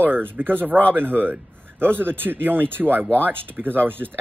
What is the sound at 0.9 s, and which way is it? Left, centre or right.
Speech, right.